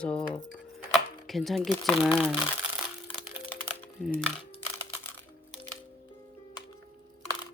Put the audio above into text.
괜찮겠지만.